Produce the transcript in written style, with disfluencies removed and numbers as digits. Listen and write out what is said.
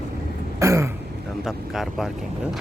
ఇదంతా car parking.